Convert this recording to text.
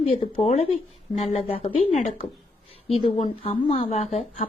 விரும்பியது போலவே நல்லதாகவே நடக்கும். இது உன் அம்மாவாக.